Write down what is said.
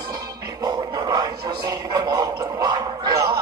Before your eyes you see them multiply.